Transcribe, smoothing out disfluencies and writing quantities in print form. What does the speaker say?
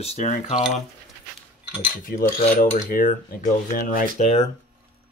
The steering column, which if you look right over here, it goes in right there.